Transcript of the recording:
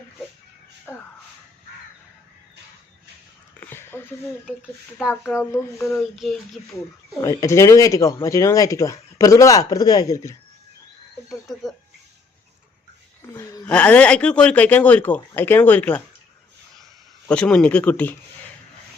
ഒരു വീട് കിട്ടിതാക്കണം, ഇങ്ങനെ ഒഴുകി ഒഴുകി പോകും. മറ്റേ കയറ്റിക്കോ, മറ്റേ കയറ്റിക്കോ. ഇപ്പുറത്തൂടെ വാ, ഇപ്പുറത്തേക്ക് കയറ്റി. ഇപ്പുറത്തേക്ക്. അത് അയക്ക് കോരിക്കോ, അയക്കാൻ കോരിക്കോ, അയക്കാൻ കോരിക്കളാ. കുറച്ച് മുന്നിക്ക് കുട്ടി.